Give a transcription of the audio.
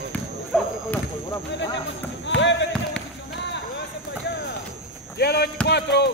Con la pólvora. Hielo 24.